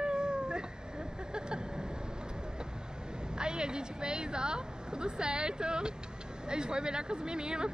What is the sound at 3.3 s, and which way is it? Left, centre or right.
Speech, right.